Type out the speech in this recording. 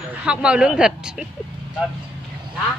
Hóc bò nướng thịt.